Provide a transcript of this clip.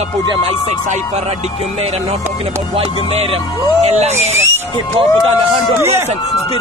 പൂജ്യം. I said cipher അടിക്കും നേരം, not talking about വൈകുന്നേരം. എല്ലാ നേരം ഹിപ്പ് ഹോപ്പ് തന്നെ 100%.